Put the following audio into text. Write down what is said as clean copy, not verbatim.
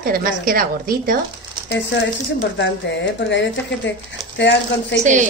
Que además queda gordito. Eso es importante, ¿eh? Porque hay veces que te dan con aceite.